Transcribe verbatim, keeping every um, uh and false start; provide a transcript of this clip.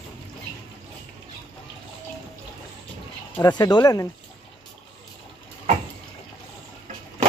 रस्से दो लेने।